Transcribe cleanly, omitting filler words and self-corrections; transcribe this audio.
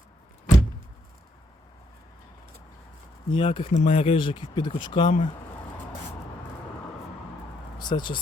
Ніяких немає рижиків під ручками. Все.